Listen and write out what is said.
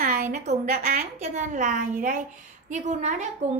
Nó cùng đáp án cho nên là gì đây? Như cô nói đó, cùng.